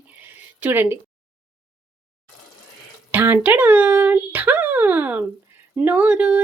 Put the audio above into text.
చూడండి. Tan tan నోరు.